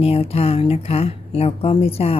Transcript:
แนวทางนะคะ เราก็ไม่ทราบ